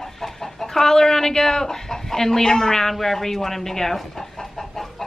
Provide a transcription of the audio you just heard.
Collar on a goat and lead them around wherever you want them to go.